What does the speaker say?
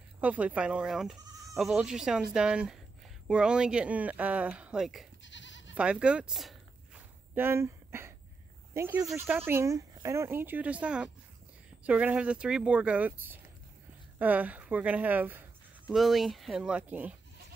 Hopefully final round of ultrasounds done. We're only getting like 5 goats done. Thank you for stopping. I don't need you to stop. So we're gonna have the 3 Boer goats. We're gonna have Lily and Lucky.